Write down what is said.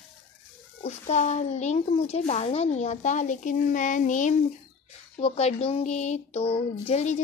उसका लिंक मुझे डालना नहीं आता, लेकिन मैं नेम वो कर दूँगी। तो जल्दी।